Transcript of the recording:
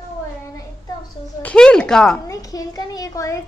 हुआ है ना, इतना अफसोस। खेल का? नहीं, खेल का नहीं, एक और एक।